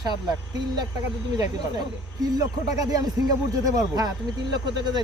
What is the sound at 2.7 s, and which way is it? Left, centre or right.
Speech, right.